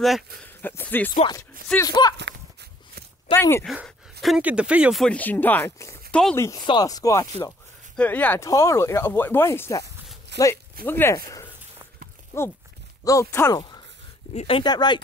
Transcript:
There. See a squatch. See a squatch! Dang it! Couldn't get the video footage in time. Totally saw a squatch though. Yeah, totally. What is that? Like, look at that. Little tunnel. Ain't that right?